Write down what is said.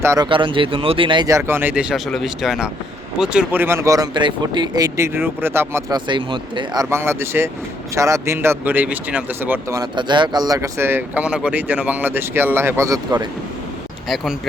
তারও কারণ যেহেতু নদী নাই, যার কারণে এই দেশে আসলে বৃষ্টি হয় না। প্রচুর পরিমাণ গরম, প্রায় 48 ডিগ্রির উপরে তাপমাত্রা আছে এই মুহূর্তে। আর বাংলাদেশে সারা দিন রাত ভরে এই বৃষ্টি নামতেছে বর্তমানে। তা যাই হোক, আল্লাহর কাছে কামনা করি যেন বাংলাদেশকে আল্লাহ হেফাজত করে। এখন।